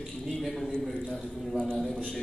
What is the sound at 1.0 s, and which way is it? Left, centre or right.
Speech, left.